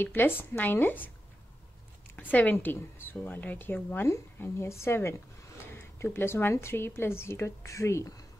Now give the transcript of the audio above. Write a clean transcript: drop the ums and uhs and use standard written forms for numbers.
8 plus 9 is 17. So I'll write here 1 and here 7. 2 plus 1, 3 plus 0, 3.